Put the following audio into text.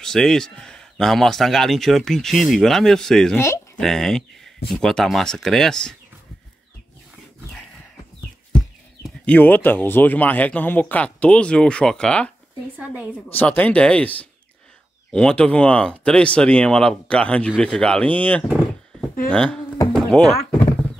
Pra vocês. Nós vamos mostrar uma galinha tirando pintinho, igual na mesma pra vocês, né? Tem? Tem. Enquanto a massa cresce. E outra, os ovos de marreco, nós arrumou 14 ovos chocar. Tem só 10 agora. Só tem 10. Ontem eu vi uma 3 sariema lá agarrando de brica galinha. Né? Boa. Tá.